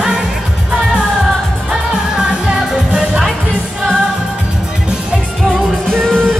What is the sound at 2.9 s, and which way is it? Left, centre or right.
Music, centre.